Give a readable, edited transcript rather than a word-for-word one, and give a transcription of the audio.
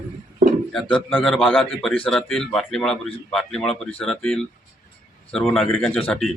या दत्तनगर भागातील परिसरातील बाटलीमाळा परिसरातील सर्व नागरिकांच्यासाठी.